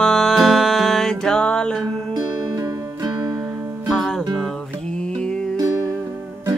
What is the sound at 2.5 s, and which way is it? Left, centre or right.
Music, right.